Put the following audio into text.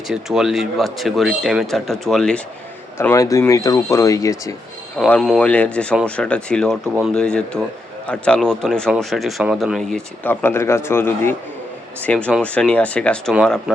44 বাজছে ঘড়ির টাইমে, 4টা 44, তার মানে 2 মিনিটের উপর হয়ে গিয়েছে। আমার মোবাইলের যে সমস্যাটা ছিল, অটো বন্ধ হয়ে যেত আর চালু হতো না, এই সমস্যাটির সমাধান হয়ে গিয়েছে। তো আপনাদের কাছেও যদি সেম সমস্যা নিয়ে আসে কাস্টমার, আপনার।